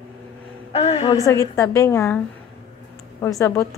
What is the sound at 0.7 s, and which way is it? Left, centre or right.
Speech, left.